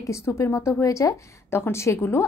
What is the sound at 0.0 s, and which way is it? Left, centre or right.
Speech, left.